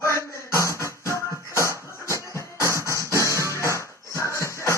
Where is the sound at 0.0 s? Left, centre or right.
Left.